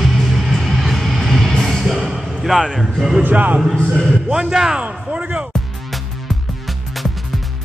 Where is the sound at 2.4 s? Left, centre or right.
Centre.